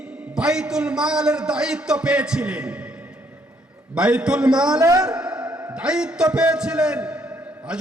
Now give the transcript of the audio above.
বাইতুল মালের দায়িত্ব পেয়েছিলেন, বাইতুল মালের দায়িত্ব পেয়েছিলেন।